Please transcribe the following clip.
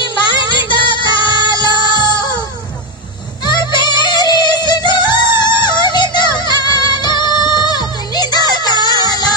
नींदो कालो।